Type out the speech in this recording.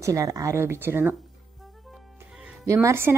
ചിലർ ആരോപിച്ചിരുന്നു. വിമർശന.